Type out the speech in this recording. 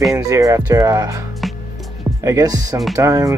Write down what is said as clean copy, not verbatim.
Here after I guess some time.